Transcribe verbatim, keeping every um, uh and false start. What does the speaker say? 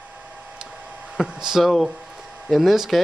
So in this case,